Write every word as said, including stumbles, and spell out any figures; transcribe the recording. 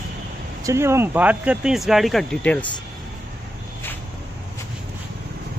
चलिए अब हम बात करते हैं इस गाड़ी का डिटेल्स।